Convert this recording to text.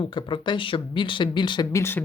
Про те, щоб більше, більше, більше.